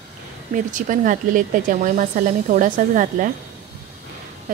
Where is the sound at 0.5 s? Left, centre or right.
Right.